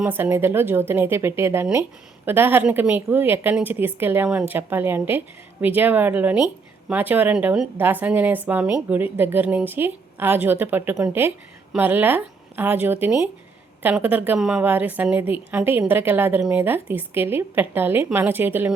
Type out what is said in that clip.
సన్నిధిలో జ్యోతిని అయితే పెట్టేదాన్ని. ఉదాహరణకి మీకు ఎక్కడి నుంచి తీసుకెళ్ళాము అని చెప్పాలి అంటే విజయవాడలోని మాచవరం టౌన్ దాసాంజనేయ స్వామి గుడి దగ్గర నుంచి ఆ జ్యోతి పట్టుకుంటే మరలా ఆ జ్యోతిని కనకదుర్గమ్మ వారి సన్నిధి అంటే ఇంద్రకీలాద్రి మీద తీసుకెళ్ళి పెట్టాలి. మన చేతుల.